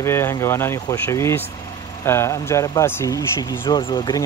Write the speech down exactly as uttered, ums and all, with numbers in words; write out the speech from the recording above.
بێ هەنگەوانانی خۆشەویست، ئەم جارە باسی ئیشێکی زۆر زۆر گرنگ.